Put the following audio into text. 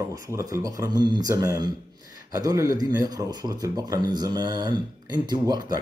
سورة البقرة من زمان. هذول الذين يقرأوا سورة البقرة من زمان، أنت ووقتك.